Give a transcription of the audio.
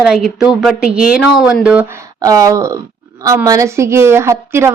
ಆಗಿತ್ತು. ಬಟ್ ಏನೋ ಒಂದು ಆ ಮನಸ್ಸಿಗೆ ಹತ್ತಿರ.